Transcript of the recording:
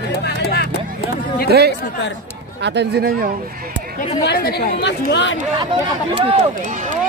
Dre, atensine nyong. Kemarin tadi kemajuan.